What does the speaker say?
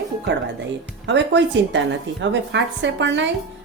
ઉકળવા દઈએ. હવે કોઈ ચિંતા નથી, હવે ફાટશે પણ નહીં.